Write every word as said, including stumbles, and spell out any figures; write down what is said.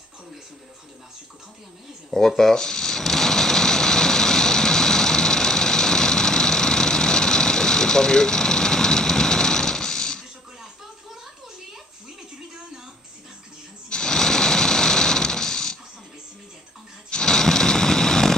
Prolongation de l'offre de mars jusqu'au trente et un mai. On repart. C'est pas mieux. De chocolat. Pas pour Juliette? Oui, mais tu lui donnes, hein. C'est parce que du vingt-six pour cent de baisse immédiate en gratuit.